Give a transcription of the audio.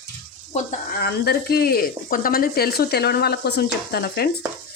అందరికీ కొంతమందికి తెలుసు, తెలియని వాళ్ళ కోసం చెప్తాను ఫ్రెండ్స్.